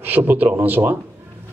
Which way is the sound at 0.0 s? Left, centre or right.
Right.